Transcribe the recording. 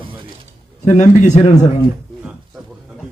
சரி, நம்பிக்கை சீரன் சார் வாங்க.